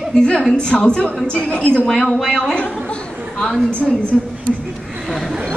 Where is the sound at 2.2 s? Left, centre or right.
Centre.